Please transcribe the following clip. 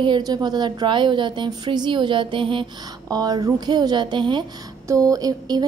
Hair जो है बहुत ज़्यादा ड्राई हो जाते हैं, फ्रीजी हो जाते हैं और रूखे हो जाते हैं। तो इवन।